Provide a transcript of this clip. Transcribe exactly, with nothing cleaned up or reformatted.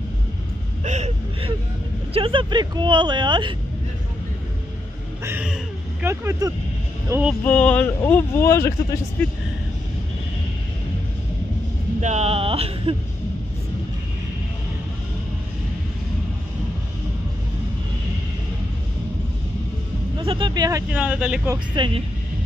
Что за приколы, а? Как вы тут... О боже, о боже, кто-то еще спит. Да. Но зато бегать не надо далеко к сцене.